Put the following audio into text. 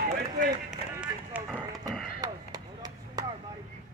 Anything close, man. Close. Hold on, swing hard, buddy.